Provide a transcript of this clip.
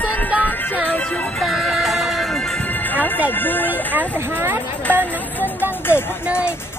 Xuân đón chào chúng ta. Áo dài vui, áo dài hát, bao nắng xuân đang về khắp nơi.